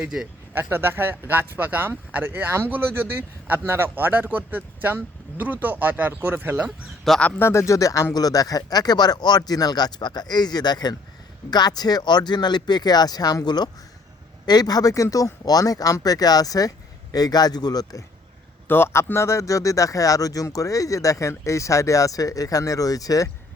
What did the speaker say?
এই যে একটা দেখায় গাছ পাকা আম। আর এই আমগুলো যদি আপনারা অর্ডার করতে চান, দ্রুত অর্ডার করে ফেলাম। তো আপনাদের যদি আমগুলো দেখায়, একেবারে অরিজিনাল গাছ পাকা। এই যে দেখেন, গাছে অরিজিনালি পেকে আসে আমগুলো। এইভাবে কিন্তু অনেক আম পেকে আসে এই গাছগুলোতে। তো আপনাদের যদি দেখায় আরও জুম করে, এই যে দেখেন এই সাইডে আছে, এখানে রয়েছে।